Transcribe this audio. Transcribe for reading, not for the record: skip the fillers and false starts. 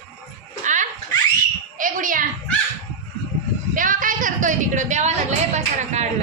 आ ए गुडिया, देवा काय करतोय तिकडं? देवाला लय पसारा काढला.